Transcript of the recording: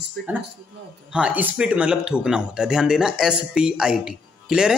है ना। हाँ, स्पिट मतलब थूकना होता है, ध्यान देना, SPIT, clear है।